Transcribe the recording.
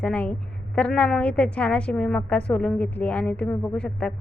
नाही. तर ना मग इथं छान अशी मी मक्का सोलून घेतली आणि तुम्ही बघू शकता.